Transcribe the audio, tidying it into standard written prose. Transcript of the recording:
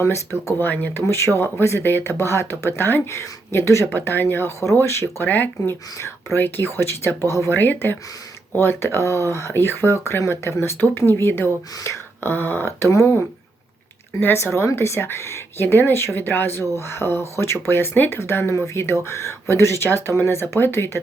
Спілкування, тому що ви задаєте багато питань, є дуже питання хороші, коректні, про які хочеться поговорити. От, їх ви окремите в наступні відео. Тому не соромтеся. Єдине, що відразу хочу пояснити в даному відео, ви дуже часто мене запитуєте.